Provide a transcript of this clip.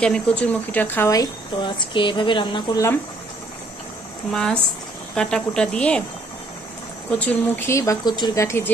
আমি কচুরমুখিটা খাওয়াই, তো আজকে এভাবে রান্না করলাম। মাছ কাটা কুটা দিয়ে কচুরমুখী বা কচুর গাঠি।